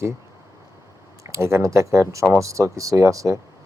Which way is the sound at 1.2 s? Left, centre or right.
Right.